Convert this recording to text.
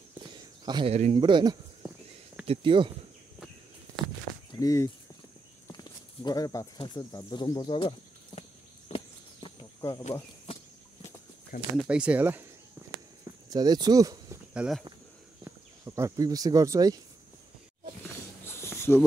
आँखा हेरिनु पऱ्यो होइन, त्यति हो। अनि गएर भात खान्छ, भात बचाउनु पर्छ अब टक्क। अब खानासाना पाइसक्यो होला, जाँदैछु होला, घर पुगेपछि गर्छु है। सो।